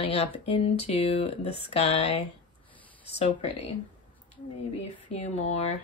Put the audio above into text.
Up into the sky. So pretty. Maybe a few more.